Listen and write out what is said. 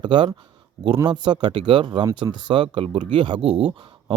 ಗುರುನಾಥ್ ಸಾ ಕಾಟಿಗರ್, ರಾಮಚಂದ್ರ ಸಾ ಕಲಬುರ್ಗಿ ಹಾಗೂ.